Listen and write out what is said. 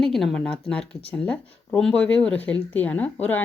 இன்றைக்கி நம்ம நாத்தனார் கிச்சனில் ரொம்பவே ஒரு ஹெல்த்தியான ஒரு